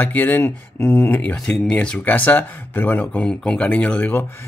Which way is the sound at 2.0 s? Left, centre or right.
Left.